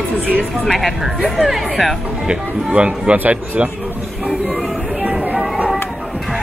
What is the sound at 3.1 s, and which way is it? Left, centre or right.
Speech, right.